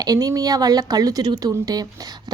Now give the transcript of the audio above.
Anaemia వల్ల కళ్ళు తిరుగుతూ ఉంటే.